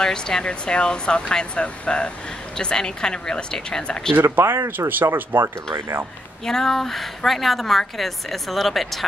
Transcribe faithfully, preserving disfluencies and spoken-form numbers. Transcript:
Standard sales, all kinds of, uh, just any kind of real estate transaction. Is it a buyer's or a seller's market right now? You know, right now the market is, is a little bit tough.